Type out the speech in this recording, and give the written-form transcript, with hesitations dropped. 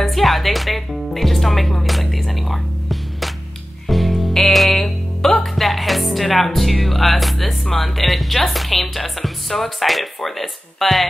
Yeah, they just don't make movies like these anymore. A book that has stood out to us this month, and it just came to us, and I'm so excited for this, but